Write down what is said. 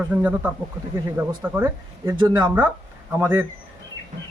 যেন তার পক্ষ থেকে সেই ব্যবস্থা করে। এর জন্য আমরা আমাদের।